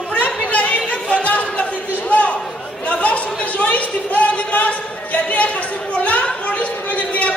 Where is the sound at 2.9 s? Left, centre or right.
Left.